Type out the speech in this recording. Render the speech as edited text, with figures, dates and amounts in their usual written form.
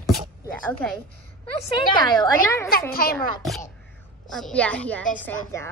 Yeah, okay. Sandile. Another Sandile. Camera. Yeah, Sandile.